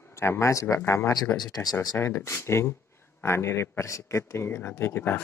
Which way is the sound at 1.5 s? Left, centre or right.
Left.